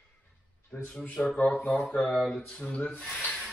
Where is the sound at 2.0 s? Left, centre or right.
Centre.